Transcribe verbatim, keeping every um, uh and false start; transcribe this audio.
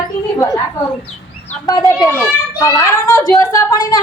ભલા કરું. આબ્બા દે પેલો. હવારોનો જોશા પણ એને.